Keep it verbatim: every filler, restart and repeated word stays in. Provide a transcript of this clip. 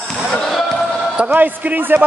Taka screen से।